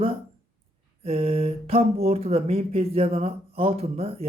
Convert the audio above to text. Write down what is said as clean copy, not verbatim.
Tam bu ortada main page yazan altında.